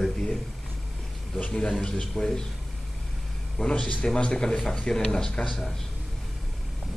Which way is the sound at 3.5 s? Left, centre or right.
Centre.